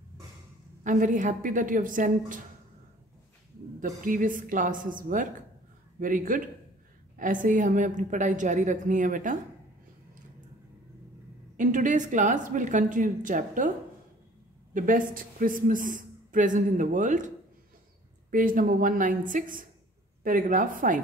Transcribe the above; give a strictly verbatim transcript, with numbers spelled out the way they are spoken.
I'm very happy that you have sent the previous class's work. Very good. ऐसे ही हमें अपनी पढ़ाई जारी रखनी है बेटा। In today's class, we'll continue the chapter, The Best Christmas Present in the World, page number one ninety-six, paragraph five.